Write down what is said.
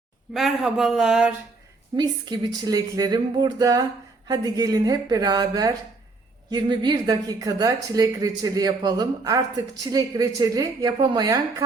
Merhabalar. Mis gibi çileklerim burada. Hadi gelin hep beraber 21 dakikada çilek reçeli yapalım. Artık çilek reçeli yapamayan